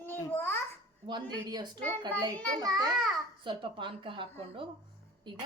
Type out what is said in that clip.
ಒಂದು ಹಿಡಿಯಷ್ಟು ಕಡಲೆ ಹಿಟ್ಟು ಮತ್ತು ಸ್ವಲ್ಪ ಪಾನಕ ಹಾಕ್ಕೊಂಡು ಈಗ.